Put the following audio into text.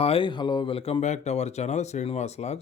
Hi, hello, welcome back to our channel Srinivas vlogs.